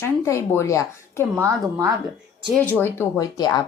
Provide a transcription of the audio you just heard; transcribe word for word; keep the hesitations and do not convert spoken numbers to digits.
થઈ બોલ્યા કે માગ માગ, જે જોઈતું હોય તે આપ.